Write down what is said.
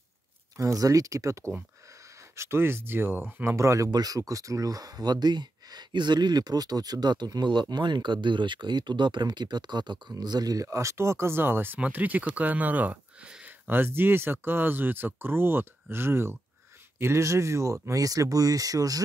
Залить кипятком. Что я сделал? Набрали в большую кастрюлю воды и залили просто вот сюда. Тут мыла маленькая дырочка, и туда прям кипятка так залили. А что оказалось? Смотрите, какая нора. А здесь, оказывается, крот жил. Или живет. Но если бы еще жил,